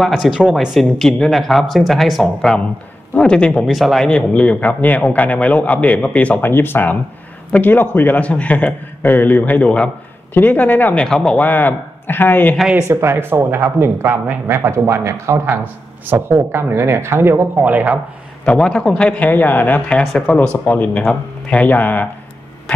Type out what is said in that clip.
อะซิโทรไมซินกินด้วยนะครับ ซึ่งจะให้ 2 กรัมจริงๆผมมีสไลด์นี่ผมลืมครับเนี่ยองค์การอนามัยโลกอัปเดตเมื่อปี 2023 เมื่อกี้เราคุยกันแล้วใช่ไหมเออลืมให้ดูครับ ทีนี้ก็แนะนำเนี่ยครับบอกว่าให้เซฟไตรเอ็กโซนนะครับ1กรัมนะเห็นไหมปัจจุบันเนี่ยเข้าทางสะโพกกล้ามเนื้อเนี่ยครั้งเดียวก็พอเลยครับ แต่ว่าถ้าคนไข้แพ้ยานะแพ้เซฟาโลสปอรินนะครับแพ้ยา